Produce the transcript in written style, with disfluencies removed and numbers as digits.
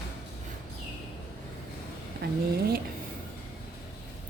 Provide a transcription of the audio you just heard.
อันนี้